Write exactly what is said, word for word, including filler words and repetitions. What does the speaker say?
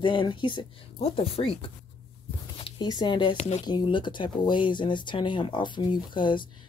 Then he said, what the freak? He's saying that's making you look a type of ways and it's turning him off from you because